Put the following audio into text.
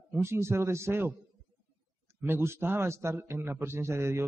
Un sincero deseo. Me gustaba estar en la presencia de Dios.